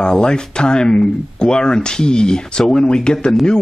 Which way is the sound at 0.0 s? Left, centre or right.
Centre.